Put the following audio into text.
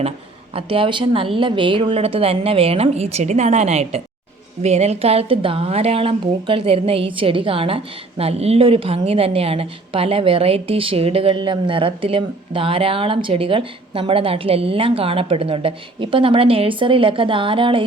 അത്യാവശ്യം നല്ല വെയിലുള്ളിടത്ത് തന്നെ വേണം ഈ ചെടി നടാനായിട്ട്. വേനൽക്കാലത്ത് ധാരാളം പൂക്കൾ തരുന്ന ഈ ചെടി കാണാൻ നല്ലൊരു ഭംഗി തന്നെയാണ്. പല വെറൈറ്റി ഷെയ്ഡുകളിലും നിറത്തിലും ധാരാളം ചെടികൾ നമ്മുടെ നാട്ടിലെല്ലാം കാണപ്പെടുന്നുണ്ട്. ഇപ്പം നമ്മുടെ നേഴ്സറിയിലൊക്കെ ധാരാളം.